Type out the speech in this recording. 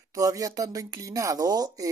Todavía estando inclinado,